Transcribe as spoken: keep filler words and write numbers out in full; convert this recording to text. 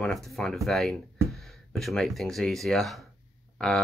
Won't have to find a vein, which will make things easier. Um,